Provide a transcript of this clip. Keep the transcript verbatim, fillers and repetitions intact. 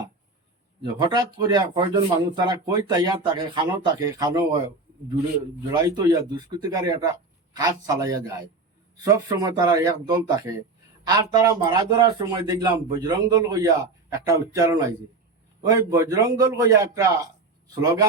যে হঠাৎ করিয়া কয়জন মানুষ তারা কই তাইয়ার থাকে, খানো থাকে, খানো হয় জড়াইতো ইয়া দুষ্কৃতিকারী একটা কাজ চালাইয়া যায়। সব সময় তারা এক দল থাকে। আর তারা মারা ধরার সময় দেখলাম বজরং দল হইয়া একটা উচ্চারণ আইছে। ওই বজরং দল হইয়া একটা স্লোগান।